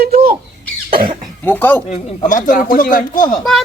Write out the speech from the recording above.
જો. હું કહું, અમાર તો રોટલો કટકો હ.